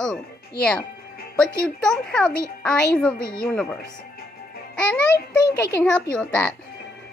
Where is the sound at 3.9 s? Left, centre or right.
Left.